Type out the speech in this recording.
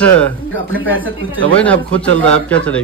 अपने पैर से खुद चल। वही ना, अब खुद चल रहा है, अब क्या चलेगा।